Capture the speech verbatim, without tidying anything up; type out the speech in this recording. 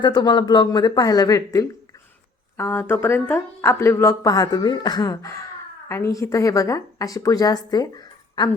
आता तुम्हाला ब्लॉगमध्ये पाहायला भेटतील. तोपर्यंत आपले ब्लॉग पहा तुम्ही. आणि इथं हे बघा, अशी पूजा असते. आम.